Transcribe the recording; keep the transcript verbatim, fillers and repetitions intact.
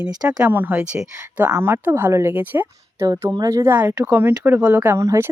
জিনিসটা কেমন হয়েছে। তো আমার তো ভালো লেগেছে। তো তোমরা যদি আর একটু কমেন্ট করে বলো কেমন হয়েছে।